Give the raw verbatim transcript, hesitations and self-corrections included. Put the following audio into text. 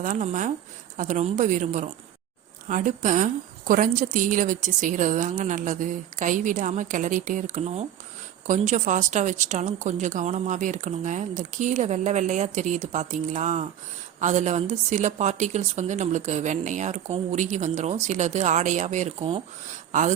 தான் நம்ம அதை ரொம்ப விரும்புகிறோம். அடுப்பை குறைஞ்ச தீயில வச்சு செய்கிறது தாங்க நல்லது. கைவிடாமல் கிளறிட்டே இருக்கணும். கொஞ்சம் ஃபாஸ்ட்டாக வச்சிட்டாலும் கொஞ்சம் கவனமாகவே இருக்கணுங்க. இந்த கீழே வெள்ளை வெள்ளையாக தெரியுது பார்த்தீங்களா? அதில் வந்து சில பார்ட்டிகிள்ஸ் வந்து நம்மளுக்கு வெண்ணையாக இருக்கும், உருகி வந்துடும். சிலது ஆடையாகவே இருக்கும். அது.